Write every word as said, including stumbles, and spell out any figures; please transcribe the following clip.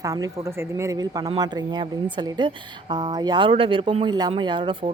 Family photos எதுவுமே reveal பண்ண மாட்டீங்க அப்படின்னு சொல்லிட்டு, யாரோட விருப்பமும் இல்லாமல் யாரோட ஃபோட்டோ.